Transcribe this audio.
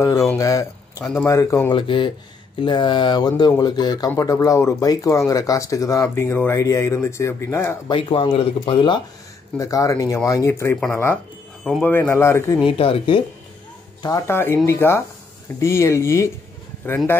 பழகுறவங்க அந்த மாதிரி இருக்கவங்களுக்கு, இல்லை வந்து உங்களுக்கு கம்ஃபர்டபுளாக ஒரு பைக் வாங்குகிற காஸ்ட்டுக்கு தான் அப்படிங்கிற ஒரு ஐடியா இருந்துச்சு அப்படின்னா பைக் வாங்குறதுக்கு பதிலாக இந்த காரை நீங்கள் வாங்கி ட்ரை பண்ணலாம். ரொம்பவே நல்லா இருக்குது, நீட்டாக இருக்குது. டாடா இண்டிகா DLE.